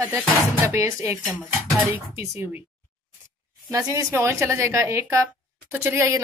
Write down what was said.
अदरक लहसुन का पेस्ट 1 चम्मच बारीक पीसी हुई। नाज़रीन, इसमें ऑयल चला जाएगा 1 कप। तो चलिए आइए।